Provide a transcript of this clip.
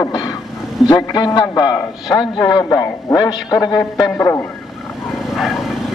ゼッケンナンバー34番ウェルシュコルギペンブローク。